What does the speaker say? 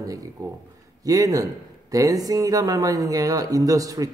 얘기고, 얘는 dancing이란 말만 있는 게 아니라 industry.